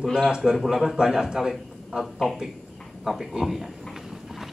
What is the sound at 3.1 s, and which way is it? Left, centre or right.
Speech, centre.